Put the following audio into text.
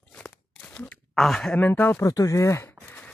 A Emmental, protože je